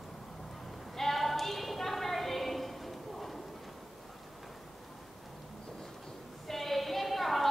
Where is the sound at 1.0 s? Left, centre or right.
Centre.